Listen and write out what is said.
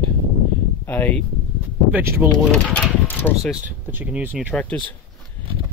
A vegetable oil processed that you can use in your tractors.